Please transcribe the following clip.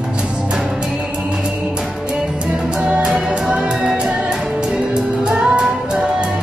Just for me, it's in my heart, and do I find.